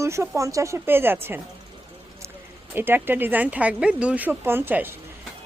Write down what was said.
250-এ পেয়ে যাচ্ছেন। এটা একটা ডিজাইন থাকবে 250।